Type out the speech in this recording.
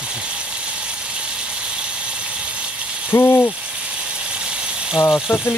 Two sesame.